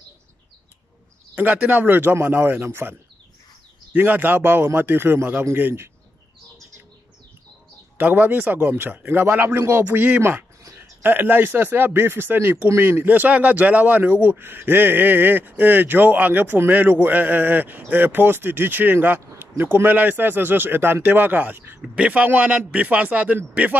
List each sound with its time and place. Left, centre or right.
1.3 s speech: right
8.0 s speech: right
21.8 s speech: centre